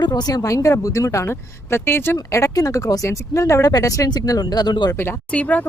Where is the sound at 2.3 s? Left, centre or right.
Left.